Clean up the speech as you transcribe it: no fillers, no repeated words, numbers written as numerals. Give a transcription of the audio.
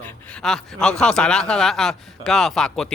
อ่ะเอาเข้าสาระเข้าสาระอ่ะก็ฝากกด